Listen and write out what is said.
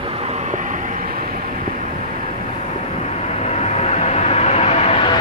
(no speech)